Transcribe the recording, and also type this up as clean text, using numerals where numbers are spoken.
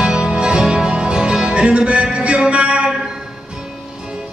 And in the back of your mind,